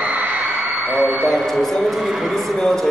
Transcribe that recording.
일단 저희 세븐틴이 곧 있으면 저희.